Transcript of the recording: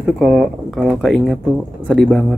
Itu kalau keinget tuh sedih banget.